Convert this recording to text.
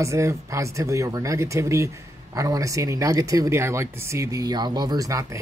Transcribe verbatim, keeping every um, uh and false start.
Positive, positivity over negativity. I don't want to see any negativity. I like to see the uh, lovers, not the